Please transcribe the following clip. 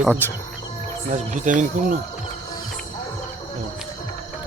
আচ্ছা। ভিটামিন খুব না।